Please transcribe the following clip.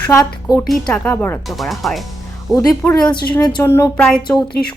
7 কোটি টাকা বরাদ্দ করা হয়। উদয়পুর রেল স্টেশনের জন্য প্রায় 34।